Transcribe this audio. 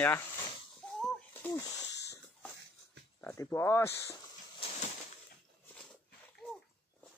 Ya. Tadi bos.